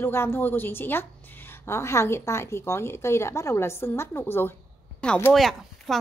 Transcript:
Kg thôi cô chú anh chị nhé. Đó, hàng hiện tại thì có những cây đã bắt đầu là sưng mắt nụ rồi. Thảo vôi ạ. Hoàng.